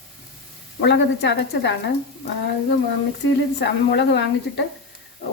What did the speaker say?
മുളകത് ചതച്ചതാണ്. ഇത് മിക്സിയിൽ മുളക് വാങ്ങിച്ചിട്ട്.